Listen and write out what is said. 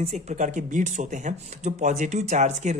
एक प्रकार के बीड्स होते हैं जो पॉजिटिव चार्ज के।